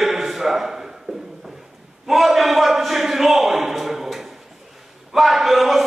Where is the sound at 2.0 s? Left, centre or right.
Centre.